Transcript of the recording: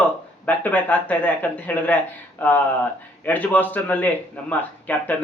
Back to back ಆಗ್ತಾ ಇದೆ. ಯಾಕಂತ ಹೇಳಿದ್ರೆ ಎಡ್ಜ್ ಬಾಸ್ಟನ್ನಲ್ಲಿ ನಮ್ಮ ಕ್ಯಾಪ್ಟನ್.